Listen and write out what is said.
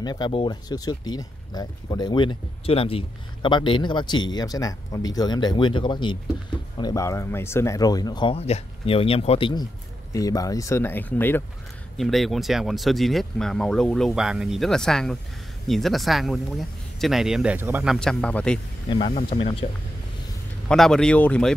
Mép cabo này, xước xước tí này. Đấy, thì còn để nguyên này, chưa làm gì. Các bác đến các bác chỉ em sẽ làm, còn bình thường em để nguyên cho các bác nhìn. Không lại bảo là mày sơn lại rồi nó khó nhỉ. Nhiều anh em khó tính thì bảo là sơn lại không lấy đâu. Nhưng mà đây con xe còn sơn zin hết mà màu lâu lâu vàng này nhìn rất là sang luôn. Nhìn rất là sang luôn các bác nhé. Chiếc này thì em để cho các bác 500 bao vào tên, em bán 515 triệu. Honda Brio thì mới.